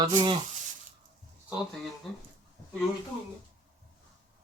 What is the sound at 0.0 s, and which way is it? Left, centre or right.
Sizzle, centre.